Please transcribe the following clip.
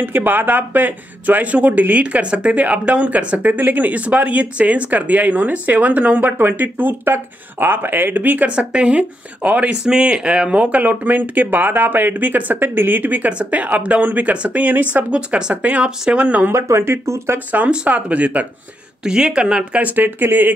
के बाद आप चॉइसों को डिलीट कर सकते थे, अप डाउन कर सकते थे, लेकिन इस बार ये चेंज कर दिया इन्होंने। 7 नवंबर 22 तक आप ऐड भी कर सकते हैं और इसमें मॉक अलॉटमेंट के बाद आप ऐड भी कर सकते हैं, डिलीट भी कर सकते हैं, अप डाउन भी कर सकते हैं, यानी सब कुछ कर सकते हैं आप 7 नवंबर 22 तक शाम 7 बजे तक। तो ये कर्नाटका स्टेट के लिए।